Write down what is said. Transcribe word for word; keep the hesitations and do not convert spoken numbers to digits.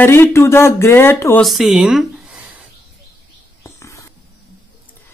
Carried to the great ocean.